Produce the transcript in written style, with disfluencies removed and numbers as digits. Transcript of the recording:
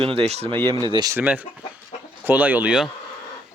Suyunu değiştirme, yemini değiştirmek kolay oluyor.